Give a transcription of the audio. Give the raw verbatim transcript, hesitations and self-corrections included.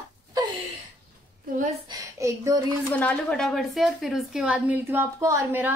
तो बस एक दो रील्स बना लूँ फटाफट से और फिर उसके बाद मिलती हूँ आपको। और मेरा।